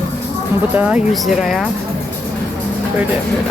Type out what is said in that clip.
Bu da 100 liraya. Böyle böyle.